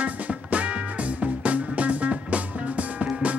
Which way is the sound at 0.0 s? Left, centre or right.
Right.